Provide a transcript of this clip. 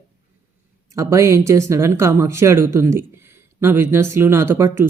అబ్బాయి ఏం చేస్తున్నాడని కామాక్షి అడుగుతుంది. నా బిజినెస్లు నాతో పాటు.